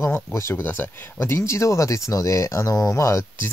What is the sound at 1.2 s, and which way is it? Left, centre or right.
Speech, left.